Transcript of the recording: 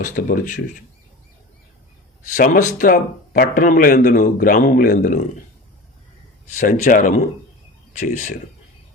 స్వస్థపరచు సమస్త పట్టణముల యందును గ్రామముల యందును సంచారము చేసెను.